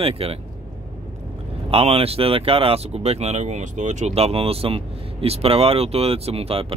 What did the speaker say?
Некъде. Ама не ще да кара, аз ако бех на негово место, вече отдавна да съм изпреварил той, дето се мотай.